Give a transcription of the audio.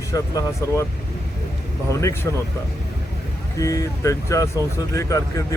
आयुष्यातला हा सर्वात भावनिक क्षण होता की त्यांच्या संसदीय कारकिर्दी.